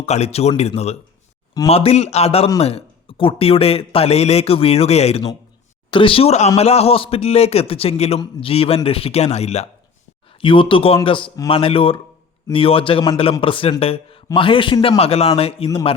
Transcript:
കളിച്ചുകൊണ്ടിരുന്നത്. മതിൽ അടർന്ന് കുട്ടിയുടെ തലയിലേക്ക് വീഴുകയായിരുന്നു. തൃശൂർ അമല ഹോസ്പിറ്റലിലേക്ക് എത്തിച്ചെങ്കിലും ജീവൻ രക്ഷിക്കാനായില്ല. യൂത്ത് കോൺഗ്രസ് മണലൂർ നിയോജക മണ്ഡലം പ്രസിഡന്റ് മഹേഷിന്റെ മകളാണ് ഇന്ന്.